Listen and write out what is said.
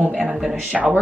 And I'm gonna shower.